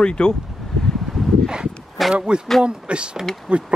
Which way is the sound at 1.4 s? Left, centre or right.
Centre.